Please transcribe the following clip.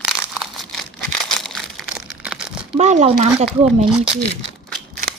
บ้านเราน้ำจะท่วมไหมนี่พี่?